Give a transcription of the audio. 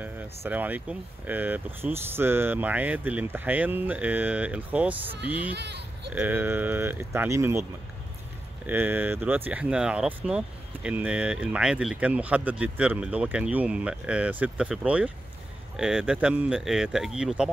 السلام عليكم. بخصوص ميعاد الامتحان الخاص بالتعليم المدمج. دلوقتي إحنا عرفنا ان الميعاد اللي كان محدد للترم اللي هو كان يوم 6 فبراير، ده تم تأجيله طبعا.